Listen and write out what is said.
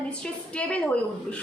নিশ্চয়ই স্টেবল হয়ে উঠবে।